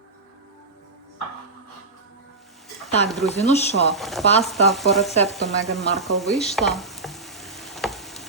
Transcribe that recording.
Так, друзі, ну що, паста по рецепту Меган Маркл вийшла.